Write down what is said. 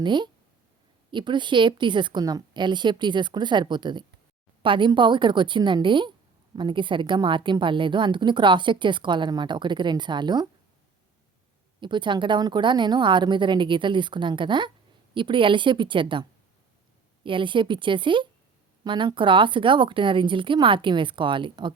ఇప్పుడు షేప్ తీసేసుకుందాం. L shape తీసేసుకుంటే సరిపోతుంది. 10.25 ఇక్కడికి వచ్చిందండి. మనకి సరిగ్గా మార్కింగ్ పడలేదు, అందుకని క్రాస్ చెక్ చేసుకోవాలన్నమాట ఒకటికి 2 సార్లు. ఇప్పుడు చంక డౌన్ కూడా నేను 6 మీద 2 గీతలు తీసుకున్నాం కదా. ఇప్పుడు ఎల్ షేప్ ఇచ్చేద్దాం. ఎల్ షేప్ ఇచ్చేసి మనం క్రాస్గా 1.5 ఇంచులకి మార్కింగ్ వేసుకోవాలి. ఓకే.